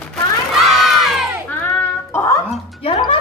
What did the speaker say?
Aa, yaramaz.